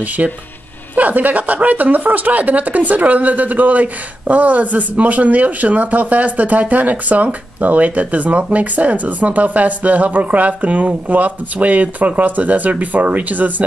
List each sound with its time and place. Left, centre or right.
0.2 s speech: right